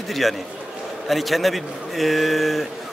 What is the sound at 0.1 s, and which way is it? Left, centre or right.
Speech, centre.